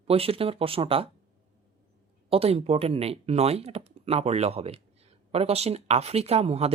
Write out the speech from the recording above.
65 নম্বর প্রশ্নটা অত ইম্পর্টেন্ট নয়, এটা না পড়লেও হবে। পরে কোশ্চেন, আফ্রিকা মহাদেশ।